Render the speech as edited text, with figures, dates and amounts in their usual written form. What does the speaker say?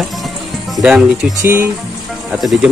Dan dicuci atau dijemur.